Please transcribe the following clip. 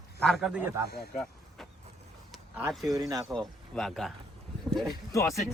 ધાર કરી દેજે, ધાર. હાથ ફેવરી નાખો. વાઘા. તો.